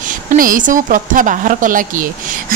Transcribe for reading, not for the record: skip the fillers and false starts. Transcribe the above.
ମାନେ ଏଇସବୁ ପ୍ରଥା ବାହାର କଲା କିଏ?